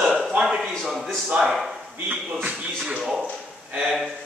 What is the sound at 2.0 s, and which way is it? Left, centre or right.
Speech, right.